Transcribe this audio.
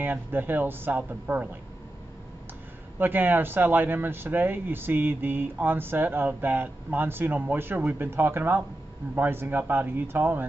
And the hills south of Burley. Looking at our satellite image today, you see the onset of that monsoonal moisture we've been talking about rising up out of Utah